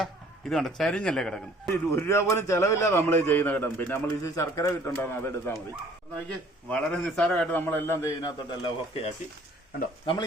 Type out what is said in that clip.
ഇത് കണ്ടോ, ചരിഞ്ഞല്ലേ കിടക്കുന്നത്. ഒരു രൂപ പോലും ചെലവില്ലാതെ നമ്മൾ ചെയ്യുന്ന കേട്ടോ. പിന്നെ നമ്മൾ ഈ ശർക്കര കിട്ടുണ്ടായിരുന്നു, അതെടുത്താൽ മതി. നോക്കി, വളരെ നിസ്സാരമായിട്ട് നമ്മളെല്ലാം ഇതിനകത്തോട്ടെല്ലാം ഓക്കെ ആക്കി കണ്ടോ നമ്മൾ.